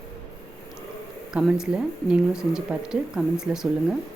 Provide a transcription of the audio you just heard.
கமெண்ட்ஸில் நீங்களும் செஞ்சு பார்த்துட்டு கமெண்ட்ஸில் சொல்லுங்கள்.